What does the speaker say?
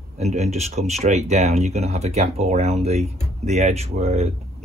and just come straight down, you're going to have a gap all around the edge where